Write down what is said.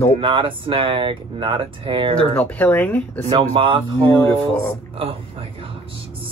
Nope. Not a snag, not a tear. There's no pilling. This no moth holes. Oh my gosh.